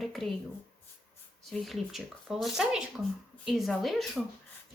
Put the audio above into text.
Прикрию свій хлібчик полотенечком і залишу.